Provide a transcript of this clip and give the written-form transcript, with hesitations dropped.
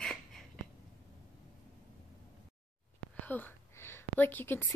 Oh, look, you can see.